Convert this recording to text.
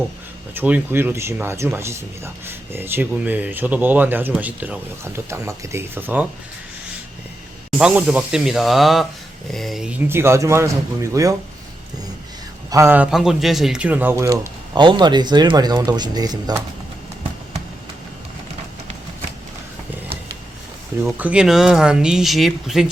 조림 구이로 드시면 아주 맛있습니다. 예, 재구매 저도 먹어봤는데 아주 맛있더라고요. 간도 딱 맞게 돼 있어서. 예, 반건조 막대입니다. 예, 인기가 아주 많은 상품이고요. 예, 반건조에서 1kg 나오고요. 9마리에서 10마리 나온다 보시면 되겠습니다. 예, 그리고 크기는 한 29cm.